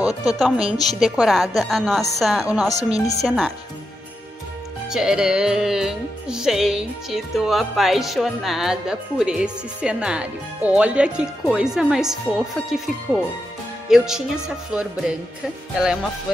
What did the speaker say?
Totalmente decorada o nosso mini cenário. Tcharam! Gente, tô apaixonada por esse cenário. Olha que coisa mais fofa que ficou. Eu tinha essa flor branca, ela é uma flor